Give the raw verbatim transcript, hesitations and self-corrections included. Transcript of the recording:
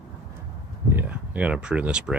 Yeah, I gotta prune this branch.